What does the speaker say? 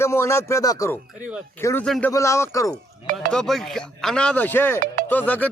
હું અનાજ પેદા કરું, ખેડૂતોને ડબલ આવક કરું, તો ભાઈ અનાજ હશે તો જગત.